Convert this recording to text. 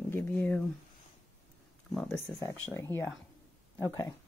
Give you, well, this is actually, yeah, okay.